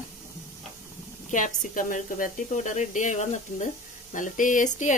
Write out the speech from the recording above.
Capsicum മെഴുക്ക് പുരട്ടി ഇപ്പോൾ ഇവിടെ റെഡിയായി വന്നിട്ടുണ്ട്. നല്ല ടേസ്റ്റി.